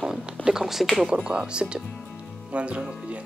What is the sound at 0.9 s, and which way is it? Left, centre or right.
Speech, centre.